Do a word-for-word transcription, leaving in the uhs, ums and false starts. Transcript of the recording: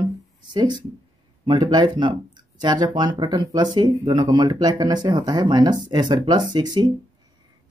six multiply charge of one proton plus e, दोनों को multiply करने से होता है minus sorry plus six e.